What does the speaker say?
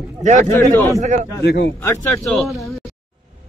6800। देखो। 6800।